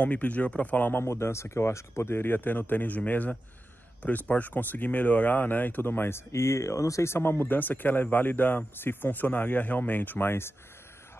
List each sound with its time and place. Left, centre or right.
0.0 s speech: left
1.0 s speech: left